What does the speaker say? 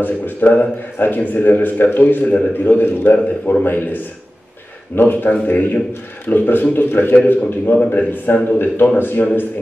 Secuestrada, a quien se le rescató y se le retiró del lugar de forma ilesa. No obstante ello, los presuntos plagiarios continuaban realizando detonaciones en